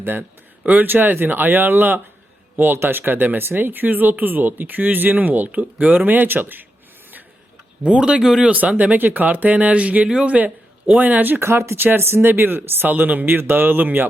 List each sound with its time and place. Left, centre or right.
0.0 s speech: right
7.9 s speech: centre
8.2 s speech: centre
8.4 s speech: right
10.3 s speech: right
11.3 s speech: right